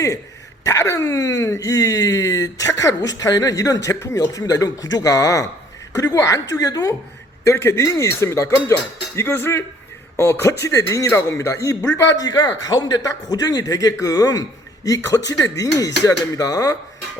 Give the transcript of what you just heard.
다른 이 차카 로스타에는 이런 제품이 없습니다. 이런 구조가. 그리고 안쪽에도 이렇게 링이 있습니다. 검정. 이것을 거치대 링이라고 합니다. 이 물받이가 가운데 딱 고정이 되게끔 이 거치대 링이 있어야 됩니다.